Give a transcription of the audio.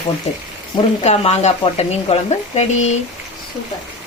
போட்டு முருங்கைக்காய் மாங்காய் போட்ட மீன் குழம்பு ரெடி. சூப்பர்.